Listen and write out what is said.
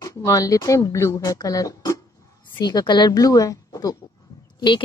मान लेते हैं ब्लू है कलर, सी का कलर ब्लू है, तो एक।